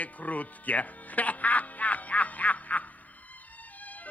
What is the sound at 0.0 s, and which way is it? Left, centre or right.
Music, left.